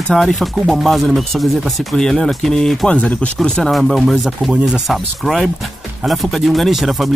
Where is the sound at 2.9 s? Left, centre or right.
Left.